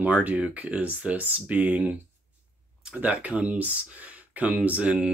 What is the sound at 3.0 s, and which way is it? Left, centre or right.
Speech, right.